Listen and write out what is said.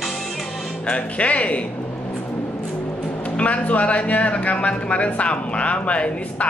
Oke. Aman suaranya, rekaman kemarin sama ini.